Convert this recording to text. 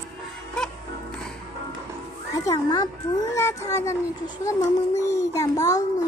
Hadi ama burada adam ne diyorsun? Mamamı yiyeceğim, bal mı?